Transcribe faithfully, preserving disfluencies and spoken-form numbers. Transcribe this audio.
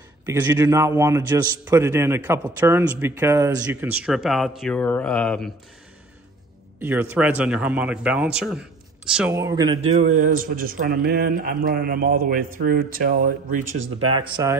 because you do not want to just put it in a couple turns, because you can strip out your, um, your threads on your harmonic balancer. So what we're gonna do is we'll just run them in. I'm running them all the way through till it reaches the back side.